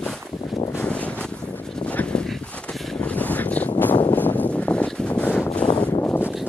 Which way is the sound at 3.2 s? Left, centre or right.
Left.